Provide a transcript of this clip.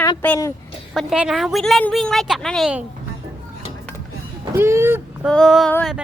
เป็นคอนเทนต์นะวิ่งเล่นวิ่งไล่จับนั่นเอง โอ้ย